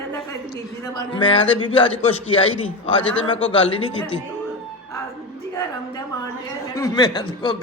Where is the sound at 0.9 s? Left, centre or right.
Centre.